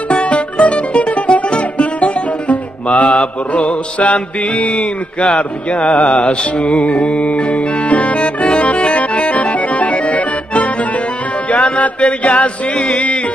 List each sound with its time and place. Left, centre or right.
0.1 s music: left
8.5 s accordion: left
11.4 s music: left
12.7 s music: left